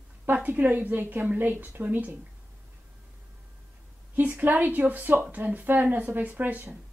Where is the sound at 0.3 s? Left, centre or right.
Right.